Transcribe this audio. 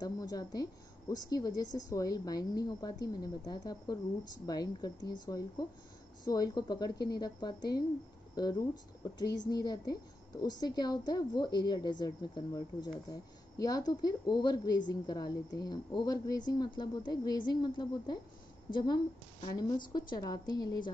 हो जाते हैं, उसकी वजह से सॉइल बाइंड नहीं हो पाती। मैंने बताया था आपको, रूट्स बाइंड करती हैं सॉइल को, सॉइल को पकड़ के नहीं रख पाते हैं रूट्स, ट्रीज नहीं रहते, तो उससे क्या होता है, वो एरिया डेजर्ट में कन्वर्ट हो जाता है। या तो फिर ओवर ग्रेजिंग करा लेते हैं हम। ओवर ग्रेजिंग मतलब होता है, ग्रेजिंग मतलब होता है जब हम एनिमल्स को चराते हैं, ले जाते।